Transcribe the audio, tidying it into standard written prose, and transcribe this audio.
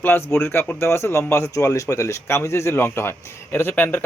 Plus বডির কাপড় দেওয়া আছে, লম্বা আছে 44-45। কামিজের যে লংটা হয়, এটা হচ্ছে প্যান্টের।